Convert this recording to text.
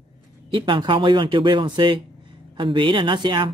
X bằng 0, y bằng trừ b bằng c. Hình vẽ là nó sẽ âm.